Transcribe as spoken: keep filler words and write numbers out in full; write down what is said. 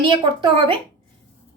নিয়ে করতে হবে।